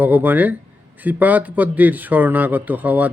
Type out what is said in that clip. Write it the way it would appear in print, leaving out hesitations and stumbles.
ভগবানের শ্রীপাদপদ্মের শরণাগত হওয়া।